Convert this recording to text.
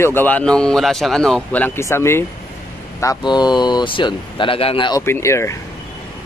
Gawa nung wala siyang ano, walang kisame. Tapos yun, talagang open air.